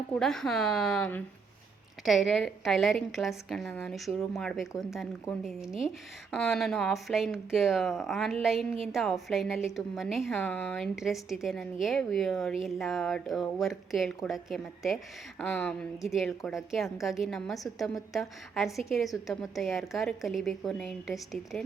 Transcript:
ಕೂಡ ಟೈಲರಿಂಗ್ ಕ್ಲಾಸ್ಗಳನ್ನ ನಾನು ಶುರು ಮಾಡಬೇಕು ಅಂತ ಅಂದ್ಕೊಂಡಿದ್ದೀನಿ. ನಾನು ಆನ್ಲೈನ್ಗಿಂತ ಆಫ್ಲೈನಲ್ಲಿ ತುಂಬಾ ಇಂಟ್ರೆಸ್ಟ್ ಇದೆ ನನಗೆ, ಎಲ್ಲ ವರ್ಕ್ ಹೇಳ್ಕೊಡೋಕ್ಕೆ ಮತ್ತು ಇದು ಹೇಳ್ಕೊಡೋಕ್ಕೆ. ಹಂಗಾಗಿ ನಮ್ಮ ಸುತ್ತಮುತ್ತ, ಅರಸೀಕೆರೆ ಸುತ್ತಮುತ್ತ ಯಾರಿಗಾರು ಕಲಿಬೇಕು ಅನ್ನೋ ಇಂಟ್ರೆಸ್ಟ್ ಇದ್ದರೆ.